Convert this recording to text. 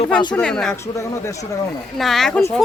500 টাকা না, 100 টাকা না, 150 টাকাও না। না, এখন।